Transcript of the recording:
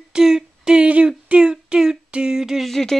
Do do do do do do do.